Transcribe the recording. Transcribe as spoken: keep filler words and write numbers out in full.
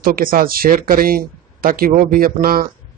के साथ शेयर करें ताकि वो भी अपना।